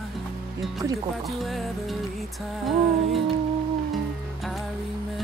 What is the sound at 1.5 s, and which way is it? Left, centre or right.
Music, centre.